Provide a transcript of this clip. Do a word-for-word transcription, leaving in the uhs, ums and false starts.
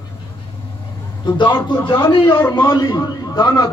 تو دار تو جانی اور مالی دانا۔